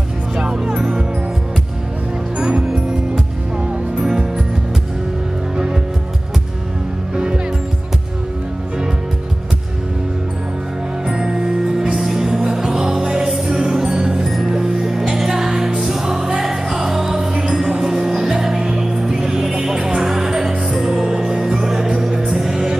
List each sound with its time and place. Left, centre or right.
0.4 s music: centre
2.3 s music: right
3.9 s music: centre
11.1 s music: centre
14.2 s music: centre